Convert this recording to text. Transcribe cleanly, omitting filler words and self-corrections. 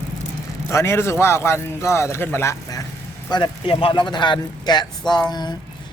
ตอนนี้รู้สึกว่าควันก็จะขึ้นมาละนะ ก็จะเตรียมพร้อมรับประทานแกะซอง